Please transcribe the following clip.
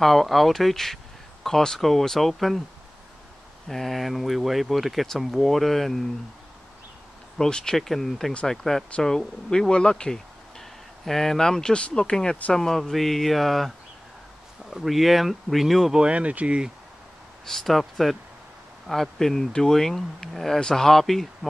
Power outage, Costco was open, and we were able to get some water and roast chicken and things like that. So we were lucky. And I'm just looking at some of the renewable energy stuff that I've been doing as a hobby.